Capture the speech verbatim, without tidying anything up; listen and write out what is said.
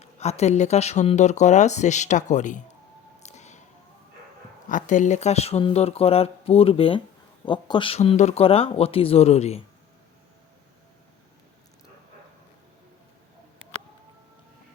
হাতের লেখা সুন্দর করার চেষ্টা করি। হাতের লেখা সুন্দর করার পূর্বে অক্ষর সুন্দর করা অতি জরুরি।